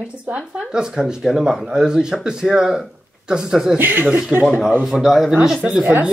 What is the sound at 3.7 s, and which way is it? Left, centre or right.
Speech, right.